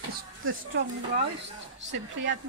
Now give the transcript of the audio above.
The strong roast, simply add